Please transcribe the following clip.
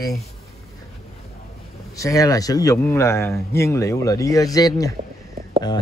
Xe là sử dụng là nhiên liệu là diesel nha.